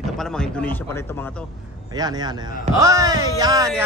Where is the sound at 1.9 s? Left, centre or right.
Centre.